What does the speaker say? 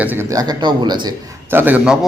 আছে, কিন্তু এক একটাও ভুল আছে। তার থেকে নব।